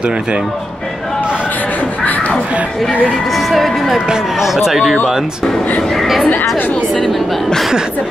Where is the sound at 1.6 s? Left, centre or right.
Left.